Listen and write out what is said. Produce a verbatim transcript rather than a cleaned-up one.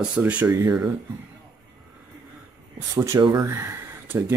So to show you here, to we'll switch over to